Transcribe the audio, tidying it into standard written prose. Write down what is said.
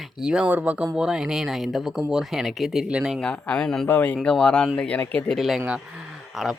இவன் ஒரு பக்கம் போகிறான், என்னே நான் எந்த பக்கம் போகிறேன் எனக்கே தெரியலனேங்க. அவன் நண்பா அவன் எங்கே வரான்னு எனக்கே தெரியலங்க. அட.